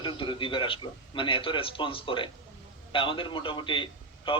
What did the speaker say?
দূরে দুইবার আসলো, মানে এত রেসপন্স করে। তা আমাদের মোটামুটি সব।